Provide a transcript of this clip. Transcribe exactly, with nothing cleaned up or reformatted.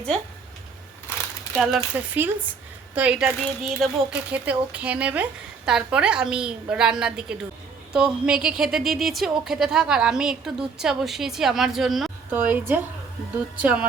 যে কালার্সে ফিলস, তো এটা দিয়ে দিয়ে দেবো ওকে খেতে, ও খেয়ে নেবে। তারপরে আমি রান্নার দিকে ঢুক। তো মেয়েকে খেতে দিয়ে দিয়েছি, ও খেতে থাক, আর আমি একটু দুধ চা বসিয়েছি আমার জন্য। তো এই যে দুধ চা আমার।